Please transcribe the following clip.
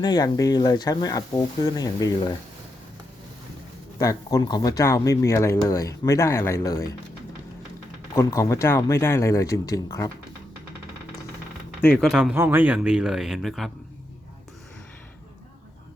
ให้อย่างดีเลยใช้ไม้อัดปูพื้นให้อย่างดีเลย แต่คนของพระเจ้าไม่มีอะไรเลย ไม่ได้อะไรเลย คนของพระเจ้าไม่ได้อะไรเลยจริง ๆ ครับ นี่ก็ทำห้องให้อย่างดีเลยเห็นไหมครับ